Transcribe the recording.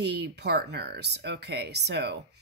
Partners. Okay, so.